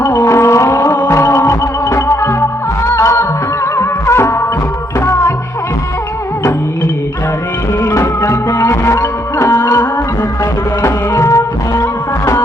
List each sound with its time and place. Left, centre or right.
0.0 s music: left
7.8 s music: left